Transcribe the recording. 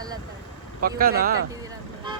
ಪಕ್ಕನಾ?